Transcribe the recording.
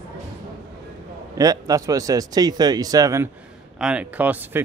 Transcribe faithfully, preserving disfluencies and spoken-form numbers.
Yeah, that's what it says, T thirty-seven, and it costs